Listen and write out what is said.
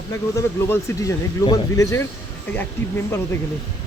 আপনাকে হতে হবে গ্লোবাল সিটিজেন, এই গ্লোবাল ভিলেজের এক অ্যাক্টিভ মেম্বার হতে গেলে।